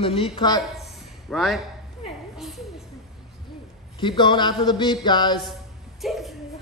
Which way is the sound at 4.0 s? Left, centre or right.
Centre.